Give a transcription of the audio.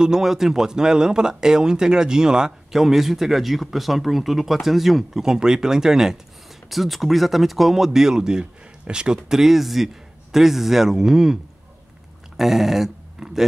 Não é o trimpote, não é lâmpada, é um integradinho lá, que é o mesmo integradinho que o pessoal me perguntou do 401, que eu comprei pela internet. Preciso descobrir exatamente qual é o modelo dele. Acho que é o 1301,